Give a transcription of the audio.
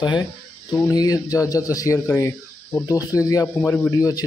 है तो उन्हें ज़्यादा से ज़्यादा शेयर करें। और दोस्तों, यदि आपको हमारी वीडियो अच्छी।